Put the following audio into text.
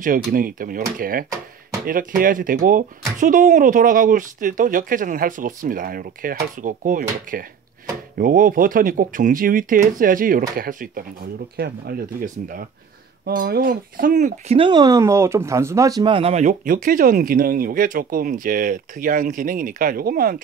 제어 기능이기 때문에 이렇게 해야지 되고, 수동으로 돌아가고 있을 때도 역회전은 할 수가 없습니다. 이렇게 할 수가 없고, 이렇게 요거 버튼이 꼭 중지 위치에 있어야지 이렇게 할 수 있다는 거, 이렇게 한번 알려드리겠습니다. 요거 기능은 뭐 좀 단순하지만 아마 역회전 기능 요게 조금 이제 특이한 기능이니까 요거만.